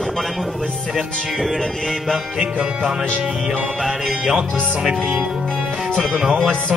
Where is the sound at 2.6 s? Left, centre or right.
Centre.